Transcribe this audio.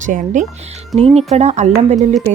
చేయండి. నేను ఇక్కడ అల్లం వెల్లుల్లి పేస్ట్.